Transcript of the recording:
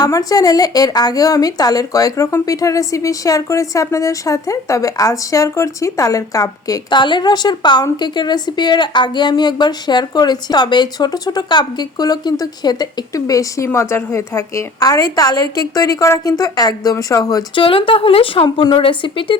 আমার চ্যানেলে এর আগেও আমি তালের কয়েক রকম পিঠার রেসিপি শেয়ার করেছি আপনাদের সাথে, তবে আজ শেয়ার করছি তালের কাপ কেক। তালের রসের পাউন্ড কেকের রেসিপি এর আগে আমি একবার শেয়ার করেছি, তবে ছোট ছোট কাপ কেকগুলো কিন্তু খেতে একটু বেশি মজার হয়ে থাকে। আর এই তালের কেক তৈরি করা কিন্তু একদম সহজ। চলুন তাহলে সম্পূর্ণ রেসিপিটি